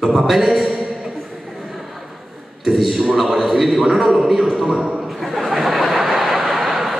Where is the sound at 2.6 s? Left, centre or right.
Centre.